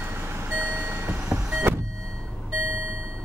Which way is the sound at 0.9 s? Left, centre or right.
Right.